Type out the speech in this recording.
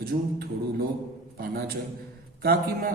હજુ થોડું લો. પાનાચંદ. કાકીમા.